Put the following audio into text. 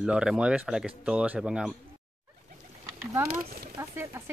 Lo remueves para que todo se ponga. Vamos a hacer.